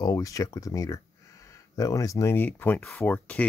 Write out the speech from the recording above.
Always check with the meter. That one is 98.4K.